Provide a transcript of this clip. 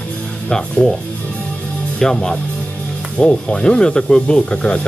Так, о, Тиамат. Волхонь. У меня такой был как раз.